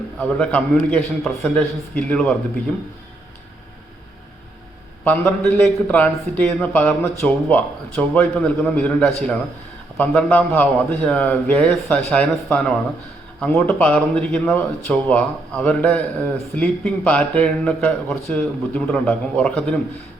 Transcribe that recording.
അവരുടെ communication, presentation സ്കില്ലുകൾ വർദ്ധിപ്പിക്കും. 12-ലേക്ക് transit ചെയ്യുന്ന പകർന്ന ചൊവ്വ ഇപ്പോൾ നിൽക്കുന്ന മിഥുനൻ രാശിയിലാണ്. 12-ാം ഭാവം അത് വ്യയ ശയനസ്ഥാനമാണ്. അങ്ങോട്ട് പകർന്നിരിക്കുന്ന ചൊവ്വ അവരുടെ സ്ലീപ്പിംഗ് പാറ്റേണിനൊക്കെ കുറച്ച് ബുദ്ധിമുട്ടുകളുണ്ടാക്കും. ഉറക്കത്തിനും.